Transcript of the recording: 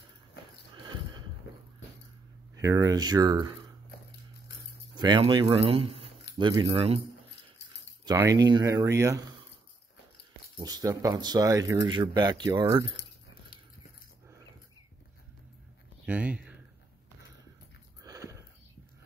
Here is your family room, living room, dining area. We'll step outside. Here's your backyard. Okay.